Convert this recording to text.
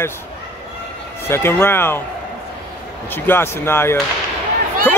Second round. What you got, Sanaya? Come